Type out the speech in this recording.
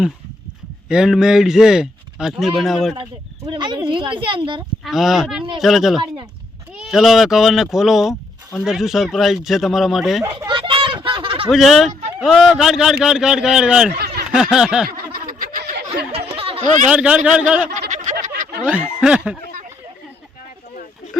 Handmade છે, હાથની બનાવટ. રિંગ છે અંદર. હા, ચલો ચલો ચલો, હવે કવરને ખોલો. અંદર શું સરપ્રાઈઝ છે તમારા માટે? શું છે? ઓ ગાડ ગાડ ગાડ ગાડ ગાડ ગાડ, ઓ ગાડ ગાડ ગાડ ગાડ.